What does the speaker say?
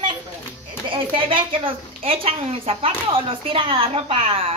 ¿Usted ve que los echan en el zapato o los tiran a la ropa?